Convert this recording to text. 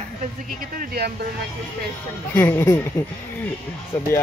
Rezeki kita udah diambil MicroStation. Sedih.